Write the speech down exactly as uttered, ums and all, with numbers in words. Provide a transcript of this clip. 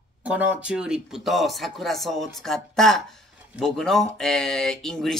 このチューリップと桜草を使った僕の、えー、 English。